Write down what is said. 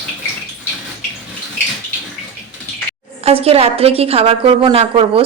আজকে রাত্রে কি খাবার করব না করব